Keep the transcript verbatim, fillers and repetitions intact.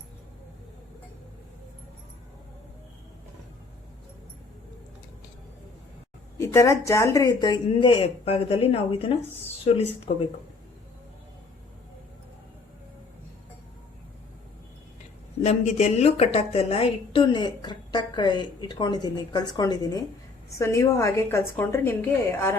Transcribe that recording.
ಈ ಥರ ಜಾಲರಿ ಹಿಂದೆ ಭಾಗದಲ್ಲಿ ನಾವು ಇದನ್ನು ಸುಲಿಸಿಟ್ಕೋಬೇಕು. ನಮಗಿದೆಲ್ಲೂ ಕಟ್ಟಾಗ್ತಾಯಿಲ್ಲ, ಹಿಟ್ಟು ಕರೆಕ್ಟಾಗಿ ಇಟ್ಕೊಂಡಿದ್ದೀನಿ, ಕಲ್ಸ್ಕೊಂಡಿದ್ದೀನಿ. ಸೊ ನೀವು ಹಾಗೆ ಕಲ್ಸ್ಕೊಂಡ್ರೆ ನಿಮಗೆ ಆರಾಮ.